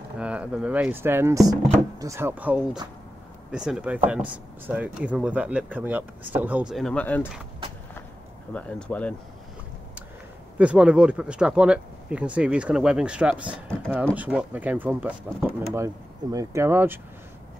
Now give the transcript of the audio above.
And then the raised ends just help hold this in at both ends, so even with that lip coming up, it still holds it in on that end, and that end's well in. This one I've already put the strap on it. You can see these kind of webbing straps. I'm not sure what they came from, but I've got them in my garage.